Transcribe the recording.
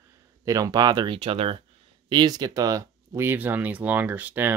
They don't bother each other. These get the leaves on these longer stems.